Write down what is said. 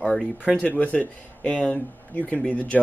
Already printed with it, and you can be the judge.